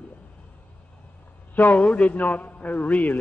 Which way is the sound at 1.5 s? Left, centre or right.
Left.